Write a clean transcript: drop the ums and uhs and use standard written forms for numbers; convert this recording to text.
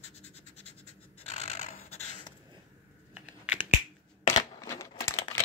(no speech)